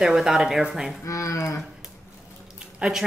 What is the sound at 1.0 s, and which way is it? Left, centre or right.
Speech, left.